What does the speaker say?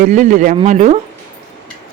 వెల్లుల్లి రెమ్మలు.